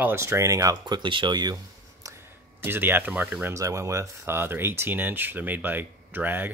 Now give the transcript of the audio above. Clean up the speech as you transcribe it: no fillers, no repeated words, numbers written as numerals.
While it's draining, I'll quickly show you. These are the aftermarket rims I went with. They're 18-inch. They're made by Drag.